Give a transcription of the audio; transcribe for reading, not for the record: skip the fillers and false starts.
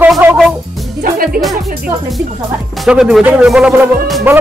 কও কও কও। চকলেট দিব, চকলেট দিব, চকলেট দিব সবাই। চকলেট দিব, চকলেট দিব, বলো বলো বলো।